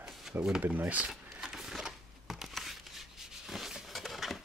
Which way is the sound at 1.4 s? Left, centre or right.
Centre.